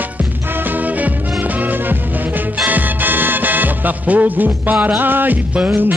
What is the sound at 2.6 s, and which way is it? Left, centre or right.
Music, right.